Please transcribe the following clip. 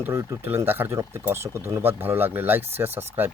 YouTube channel দেখার জন্য আপনাকে অসংখ্য ধন্যবাদ। ভালো লাগলে like, share, subscribe.